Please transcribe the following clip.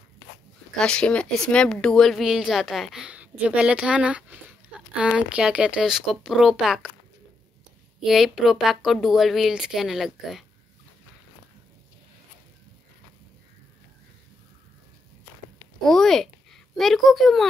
काश कि मैं इसमें अब डुअल व्हील्स आता है, जो पहले था ना, क्या कहते हैं उसको, प्रो पैक। यही प्रो पैक को डुअल व्हील्स कहने लग गए। ओए मेरे को क्यों मार?